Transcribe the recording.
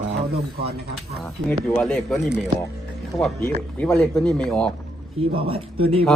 เอาลงก่อนนะครับ เงินอยู่ว่าเลขตัวนี้ไม่ออก เขาว่าผีว่าเลขตัวนี้ไม่ออก พี่บอกว่าตัวนี้